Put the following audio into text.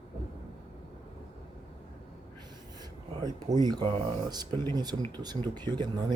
아, 이 boy가 스펠링이 좀 쌤도 기억이 안 나네.